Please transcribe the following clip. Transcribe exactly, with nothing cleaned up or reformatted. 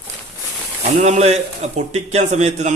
അന്ന് നമ്മൾ പൊട്ടിക്കാൻ സമയത്ത്.